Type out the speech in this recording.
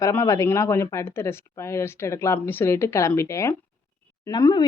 அப்புறமா பார்த்திங்கன்னா கொஞ்சம் படுத்து ரெஸ்ட் எடுக்கலாம் அப்படின்னு சொல்லிட்டு கிளம்பிட்டேன். நம்ம.